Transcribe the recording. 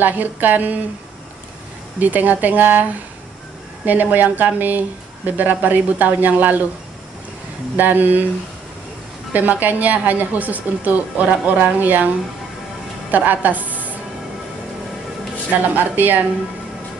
Dilahirkan di tengah-tengah nenek moyang kami beberapa ribu tahun yang lalu. Dan pemakaiannya hanya khusus untuk orang-orang yang teratas. Dalam artian.